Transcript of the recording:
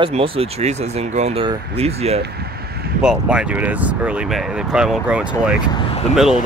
Most of the trees hasn't grown their leaves yet. Well, mind you, it is early May. They probably won't grow until like the middle of